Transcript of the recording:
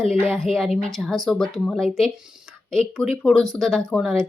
झालेले आहे आणि मी चहासोबत तुम्हाला इथे एक पुरी फोडूनसुद्धा दाखवणार आहे.